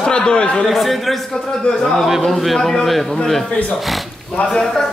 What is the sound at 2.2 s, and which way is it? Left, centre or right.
Speech, centre.